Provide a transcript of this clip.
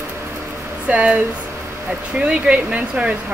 Says, a truly great mentor is